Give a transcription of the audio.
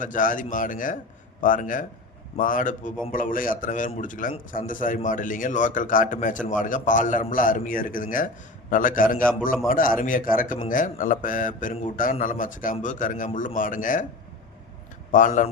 ஜாதி மாடுங்க. பாருங்கள், மாடு பொம்பளை பிள்ளை அத்தனை பேரும் பிடிச்சிக்கலாம். சந்தசாரி மாடு இல்லைங்க, லோக்கல் காட்டு மேய்ச்சல் மாடுங்க. பால் நரம்புலாம் அருமையாக இருக்குதுங்க. நல்லா கருங்காம்புள்ள மாடு, அருமையாக கறக்குமுங்க. நல்லா பெருங்கூட்டம், நல்ல மச்சக்காம்பு கருங்காம்புள்ள மாடுங்க. பால் நரம்பு.